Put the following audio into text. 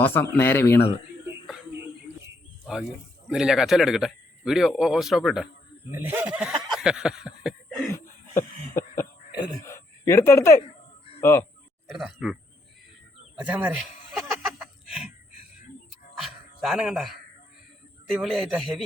Awesome നേരെ വീണത്. ഭാഗ്യം. എന്നിട്ട് ഞാൻ കച്ചലെടുക്കട്ടെ. Video stop ഇട്ടെ. എടുത്തെടുത്ത്. ഓ. എടുത്താ? മച്ചാമാരെ, സാധനം കണ്ട, അടിപൊളിയായിട്ടാ, ഹെവി.